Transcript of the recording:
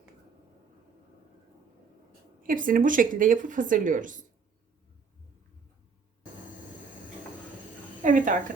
Hepsini bu şekilde yapıp hazırlıyoruz. Evet arkadaşlar.